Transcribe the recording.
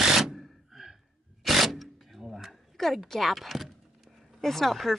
Okay, hold on. You got a gap. It's not perfect.